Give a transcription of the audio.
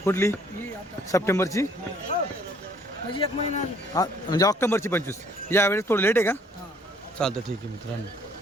कुठली? सप्टेंबरची? म्हणजे एक महिना. हा, म्हणजे ऑक्टोबरची 25. यावेळेस थोडं लेट आहे का? चालतं, ठीक आहे मित्रांनो.